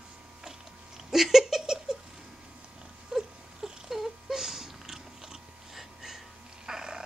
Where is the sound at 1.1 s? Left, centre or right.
Centre.